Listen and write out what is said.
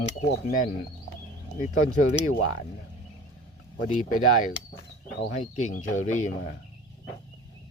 ควบแน่น นี่ต้นเชอรี่หวาน พอดีไปได้เขาให้กิ่งเชอรี่มา